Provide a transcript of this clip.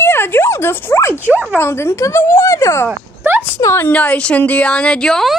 Indiana Jones is throwing Short Round into the water. That's not nice, Indiana Jones.